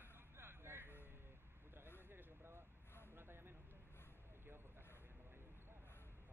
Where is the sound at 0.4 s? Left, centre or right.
Right.